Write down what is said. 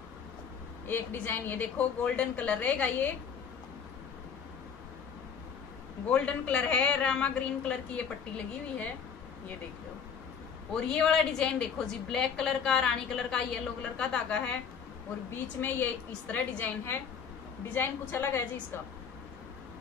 एक डिजाइन ये देखो, गोल्डन कलर रहेगा, ये गोल्डन कलर है, रामा ग्रीन कलर की ये पट्टी लगी हुई है, ये देख लो। और ये वाला डिजाइन देखो जी, ब्लैक कलर का, रानी कलर का, येलो कलर का धागा है और बीच में ये इस तरह डिजाइन है। डिजाइन कुछ अलग है जी इसका।